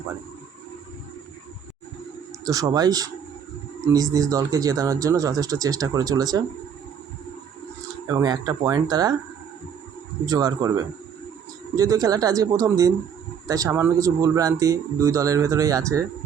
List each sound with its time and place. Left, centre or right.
2.4 s speech: centre
8.0 s speech: centre
10.2 s speech: centre
11.8 s speech: centre